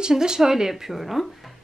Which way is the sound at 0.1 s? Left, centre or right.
Centre.